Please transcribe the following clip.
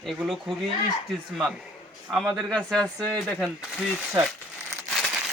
এগুলো খুবই স্টিচ মাল। আমাদের কাছে আছে দেখেন সুইপ শার্ট।